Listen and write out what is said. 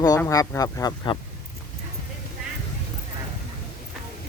ผมครับครับครับครับ